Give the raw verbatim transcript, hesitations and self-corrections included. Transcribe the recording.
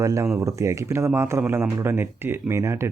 അതെല്ലാം ഒന്ന് വൃത്തിയാക്കി. പിന്നെ അത് മാത്രമല്ല, നമ്മളുടെ നെറ്റ് മെയിനായിട്ട്.